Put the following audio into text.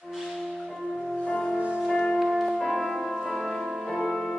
(no speech)